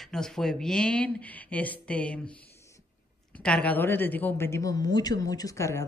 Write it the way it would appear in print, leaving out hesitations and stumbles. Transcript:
Nos fue bien. Cargadores, les digo, vendimos muchos, muchos cargadores.